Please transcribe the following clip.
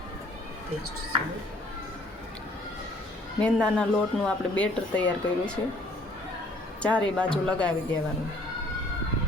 Paste છે. મેંદાના લોટનું આપણે better તૈયાર કર્યું છે. ચારે બાજુ લગાવી દેવાનું.